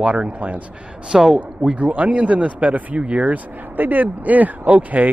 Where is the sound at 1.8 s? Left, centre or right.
Right.